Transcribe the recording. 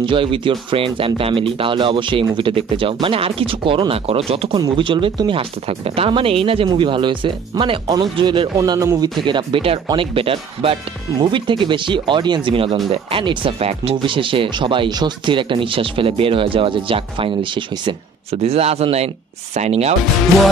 Enjoy with your friends and family, তাহলে অবশ্যই এই মুভিটা দেখতে যাও। মানে আর কিছু করো না করো, যতক্ষণ মুভি চলবে তুমি হাসতে থাকবে। তার মানে এই না যে মুভি ভালো হয়েছে, মানে অনন্ত জলিলের অন্যান্য মুভি থেকে এটা বেটার, অনেক বেটার, বাট মুভির থেকে বেশি অডিয়েন্স বিনোদন দেয়। And it's a fact. Movie শেষে সবাই স্বস্তির একটা নিঃশ্বাস ফেলে বের হয়ে যাওয়া যে যাক, ফাইনালি শেষ হয়েছে। So this is Ahsan 9 signing out.